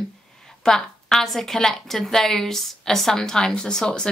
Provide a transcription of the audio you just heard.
But as a collector, those are sometimes the sorts of